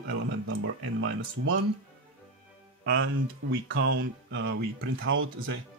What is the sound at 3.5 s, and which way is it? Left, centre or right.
Speech, right.